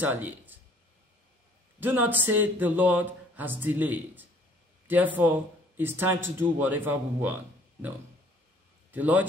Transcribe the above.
Retaliate. Do not say the Lord has delayed. Therefore, it's time to do whatever we want. No. The Lord